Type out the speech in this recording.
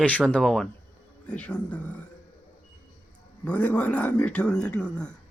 यशवंत भवन. यशवंत भवन. भोलेबाला आम्ही ठेवून घेतलं होतं.